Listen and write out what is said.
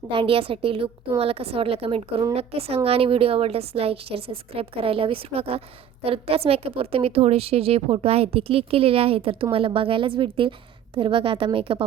दांडियासाठी look तुम्हाला कसा वाटला कमेंट करून नक्की सांगा आणि व्हिडिओ आवडल्यास like, share, subscribe करायला विसरू नका. तर त्याच मेकअपवरती मी थोडेसे जे फोटो आहेत ते क्लिक केलेले आहे, तर तुम्हाला बघायलाच भेटतील. तर बघा, आता मेकअप.